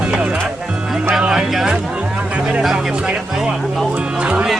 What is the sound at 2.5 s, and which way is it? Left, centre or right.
Speech, centre.